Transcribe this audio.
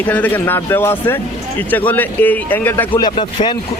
এখানে দেখেন নাট দেওয়া আছে, ইচ্ছা করলে এই অ্যাঙ্গেলটা খুলে আপনার ফ্যান।